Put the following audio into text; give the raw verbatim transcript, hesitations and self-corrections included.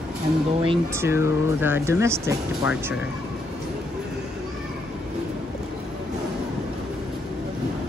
I'm going to the domestic departure.